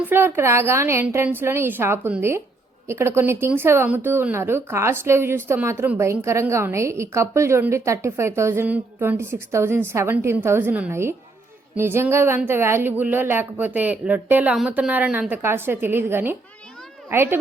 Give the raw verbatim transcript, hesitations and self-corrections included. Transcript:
ఫ్లోర్కి రాగానే ఎంట్రన్స్లోనే ఈ షాప్ ఉంది. ఇక్కడ కొన్ని థింగ్స్ అవి అమ్ముతూ ఉన్నారు. కాస్ట్లు అవి చూస్తే మాత్రం భయంకరంగా ఉన్నాయి. ఈ కప్పులు చూడండి, thirty five thousand, twenty six thousand, seventeen thousand ఉన్నాయి. నిజంగా ఇవి అంత వాల్యుబుల్లో లేకపోతే లొట్టేలో అమ్ముతున్నారని అంత కాస్ట్ తెలియదు కానీ ఐటమ్.